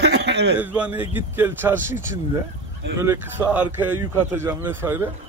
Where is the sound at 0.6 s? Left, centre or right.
Centre.